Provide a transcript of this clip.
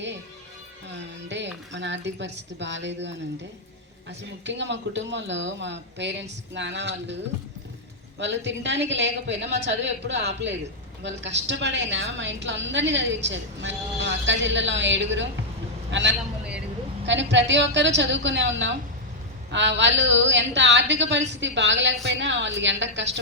అంటే మన ఆర్థిక పరిస్థితి బాగాలేదు అని అంటే, అసలు ముఖ్యంగా మా కుటుంబంలో మా పేరెంట్స్, నాన్న వాళ్ళు తినడానికి లేకపోయినా మా చదువు ఎప్పుడూ ఆపలేదు. వాళ్ళు కష్టపడైనా మా ఇంట్లో అందరినీ చదివించారు. మా అక్క చెల్లెలం ఏడుగురు, అన్నదమ్ములు ఏడుగురు, కానీ ప్రతి ఒక్కరూ చదువుకునే ఉన్నాం. వాళ్ళు ఎంత ఆర్థిక పరిస్థితి బాగలేకపోయినా వాళ్ళు ఎండకు కష్టపడి.